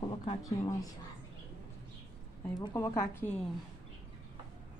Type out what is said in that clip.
Colocar aqui umas... Aí, vou colocar aqui.